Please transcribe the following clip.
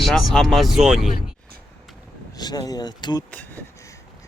На Амазоні. Ще я тут.